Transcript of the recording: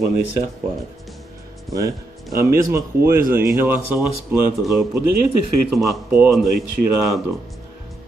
Nesse aquário, né? A mesma coisa em relação às plantas. Eu poderia ter feito uma poda e tirado.